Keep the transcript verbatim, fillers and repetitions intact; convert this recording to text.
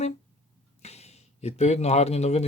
Відповідно, гарні новини.